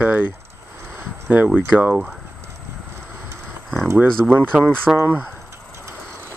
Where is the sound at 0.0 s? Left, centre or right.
Right.